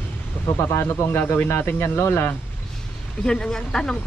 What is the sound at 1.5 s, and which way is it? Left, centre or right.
Speech, left.